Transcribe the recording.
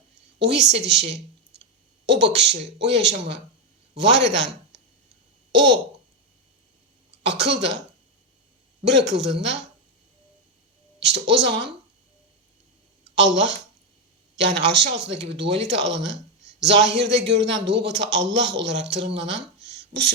O hissedişi, o bakışı, o yaşamı var eden o akıl da bırakıldığında işte o zaman Allah, yani arşı altındaki bir dualite alanı, zahirde görünen doğu batı Allah olarak tanımlanan bu